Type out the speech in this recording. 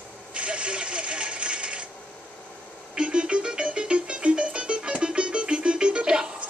Stop.